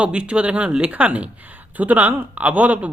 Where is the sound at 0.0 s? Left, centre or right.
Centre.